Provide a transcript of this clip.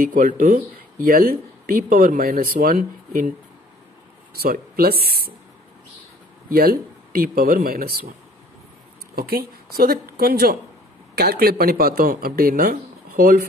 Equal to L t power minus 1 in, sorry, plus L t power minus 1. Okay, so that கொஞ்சம் calculate பண்ணி பார்த்தோம் அப்படின்னா whole.